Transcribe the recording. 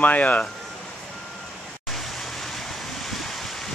My.